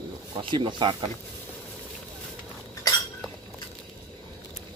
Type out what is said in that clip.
ขอซิมรสชาติก่อน